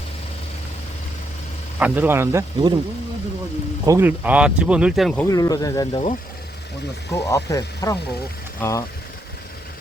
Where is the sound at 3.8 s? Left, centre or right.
Centre.